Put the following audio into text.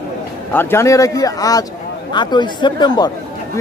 আর জানিয়ে রাখি, আজ 8ই সেপ্টেম্বর।